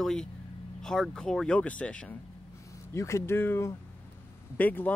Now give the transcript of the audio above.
Really hardcore yoga session. You could do big